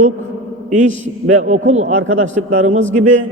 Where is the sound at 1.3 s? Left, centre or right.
Right.